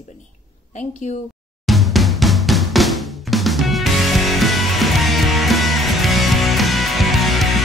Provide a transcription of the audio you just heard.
Thank you.